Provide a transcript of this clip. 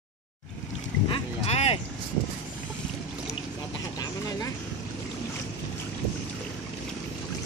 ฮะ ไป ตามมาหน่อยนะ